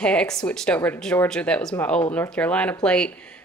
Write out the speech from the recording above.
Tag switched over to Georgia. That was my old North Carolina plate.